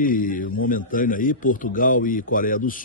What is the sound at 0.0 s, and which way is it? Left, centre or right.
A man's voice, left.